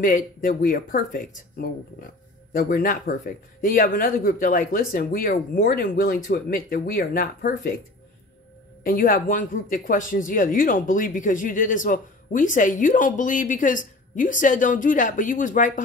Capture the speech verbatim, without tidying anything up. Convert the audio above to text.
That we are perfect, that we're not perfect. Then you have another group that like, listen, we are more than willing to admit that we are not perfect. And you have one group that questions the other. You don't believe because you did this. Well, we say you don't believe because you said don't do that, but you was right behind.